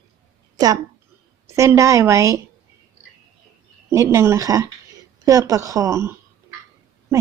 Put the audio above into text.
จับ เส้นได้ไว้ นิดนึงนะคะ เพื่อประคอง